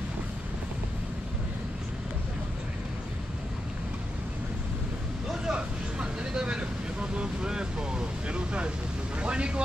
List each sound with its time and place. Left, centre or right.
5.5 s vehicle: right